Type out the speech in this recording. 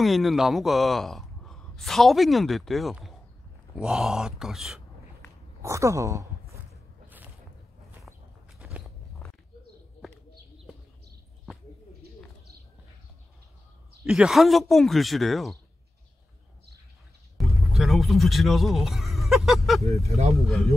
있는 나무가 400~500년 됐대요. 와, 따 크다. 이게 한석봉 글씨래요. 대나무 숲을 지나서. 네, 대나무가.